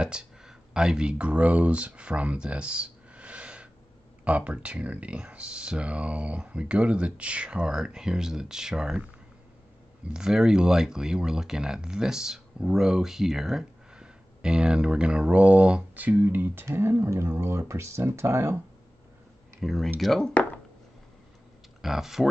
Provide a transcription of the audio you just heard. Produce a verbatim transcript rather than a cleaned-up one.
Ivy grows from this opportunity. So we go to the chart. Here's the chart. Very likely we're looking at this row here, and we're gonna roll two d ten. We're gonna roll our percentile. Here we go. Uh,